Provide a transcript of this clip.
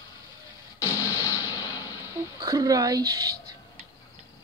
Oh Christ.